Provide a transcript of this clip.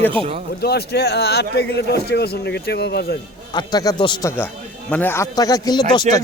এখন 10 টাকা, 8 টাকা কিলো 10 টাকা নাকি টেপা বাজার। 8 টাকা 10 টাকা, মানে 8 টাকা কিনলে 10 টাকা।